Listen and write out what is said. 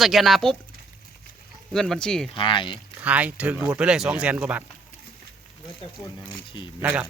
สแกนหน้าปุ๊บ เงินบัญชี หาย หาย ถูกดูดไปเลย 200,000 กว่าบาท ในบัญชี นะครับ